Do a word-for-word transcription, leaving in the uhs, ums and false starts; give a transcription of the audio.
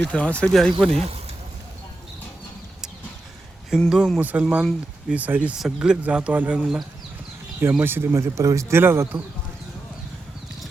इथं असं बी ऐकून आहे, हिंदू, मुसलमान, ईसाई सगळे जातवाल्यांना या मशिदीमध्ये प्रवेश दिला जातो.